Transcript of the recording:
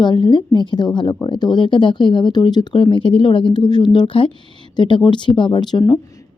জল ঢেলে মেখে দেবো ভালো করে। তো ওদেরকে দেখো এইভাবে তড়িজুত করে মেখে দিলে ওরা কিন্তু খুব সুন্দর খায়। তো এটা করছি বাবার জন্য।